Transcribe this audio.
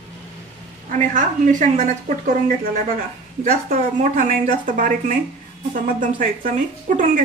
आणि हा मी शेंगदाण्याचा कूट करून घेतलेला आहे बघा, जास्त मोठा नाही जास्त बारीक नाही, असा मध्यम साईजचा मी कुटून घेतला.